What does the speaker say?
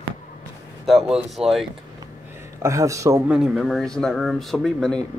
That was like, I have so many memories in that room, so many, many,